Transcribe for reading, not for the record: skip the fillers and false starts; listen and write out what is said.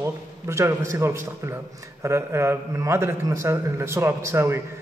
برجع الريسيفر بيستقبلها. هلا من معادلة السرعة بتساوي.